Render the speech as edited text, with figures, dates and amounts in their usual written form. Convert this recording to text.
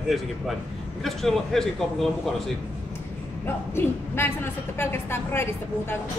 Helsingin Pride. Pitäisikö se olla Helsingin kaupungilla mukana siinä? No, mä en sanoisi, että pelkästään Prideista puhutaan, kun